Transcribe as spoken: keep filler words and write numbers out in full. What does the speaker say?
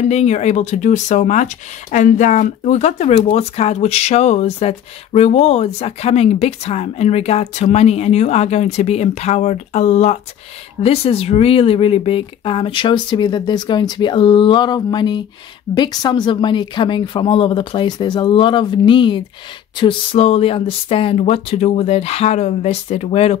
You're able to do so much. And um, we got the rewards card, which shows that rewards are coming big time in regard to money, and you are going to be empowered a lot. This is really, really big. Um, it shows to me that there's going to be a lot of money, big sums of money coming from all over the place. There's a lot of need to slowly understand what to do with it, how to invest it, where to